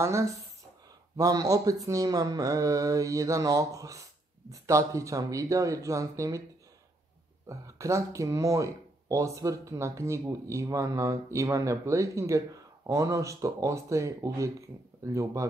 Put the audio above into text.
Danas vam opet snimam jedan ovako statičan video jer ću vam snimiti kratki moj osvrt na knjigu Ivane Pletinger, Ono što ostaje uvijek ljubav.